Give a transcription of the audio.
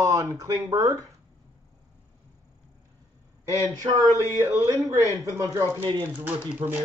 Klingberg. And Charlie Lindgren for the Montreal Canadiens rookie premiere.